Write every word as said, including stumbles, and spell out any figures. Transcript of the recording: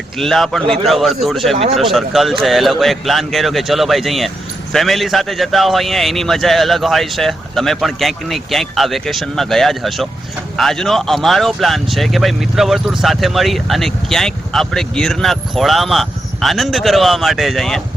જેટલા પણ મિત્ર વર્તુળ છે, મિત્ર સર્કલ છે, એ લોકો એક પ્લાન કર્યો કે ચલો ભાઈ જઈએ. ફેમિલી સાથે જતા હોઈએ એની મજા અલગ હોય છે. તમે પણ ક્યાંક ને ક્યાંક આ વેકેશનમાં ગયા જ હશો. આજનો અમારો પ્લાન છે કે ભાઈ મિત્ર વર્તુળ સાથે મળી અને ક્યાંક આપણે ગીરના ખોળામાં આનંદ કરવા માટે જઈએ.